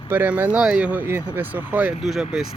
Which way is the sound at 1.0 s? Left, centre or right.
Right.